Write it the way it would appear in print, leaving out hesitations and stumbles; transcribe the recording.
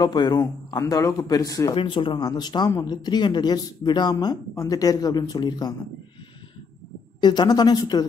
போயிடும், அந்த அளவுக்கு பெருசு அப்படின்னு சொல்கிறாங்க. அந்த ஸ்டார்ம் வந்து 300 இயர்ஸ் விடாமல் வந்துட்டே இருக்குது அப்படின்னு சொல்லியிருக்காங்க. இது தன்னைத்தானே சுற்றுறது.